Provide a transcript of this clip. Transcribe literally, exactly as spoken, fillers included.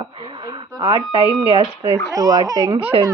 ಆ ಟೈಮ್ಗೆ ಆ ಸ್ಟ್ರೆಸ್ಸು, ಆ ಟೆನ್ಷನ್.